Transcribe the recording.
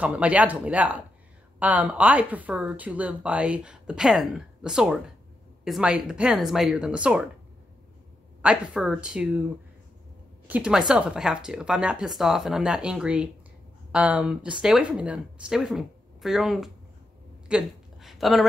My dad told me that. I prefer to live by the pen, the sword. The pen is mightier than the sword. I prefer to keep to myself if I have to. If I'm that pissed off and I'm that angry, just stay away from me then. Stay away from me for your own good. If I'm going to